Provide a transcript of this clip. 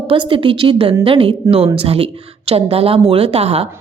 उपस्थितीची दणदणीत नोंद झाली. चंदाला मूळतः.